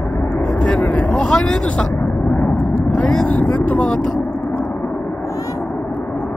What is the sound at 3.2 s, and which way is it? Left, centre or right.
Vehicle, left.